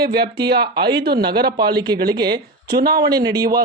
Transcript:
ವ್ಯಾಪ್ತಿಯ 5 ನಗರ ಪಾಲಿಕೆಗಳಿಗೆ ಚುನಾವಣೆ ನಡೆಯುವ.